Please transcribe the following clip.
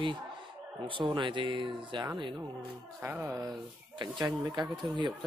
Dòng xô này thì giá này nó khá là cạnh tranh với các cái thương hiệu.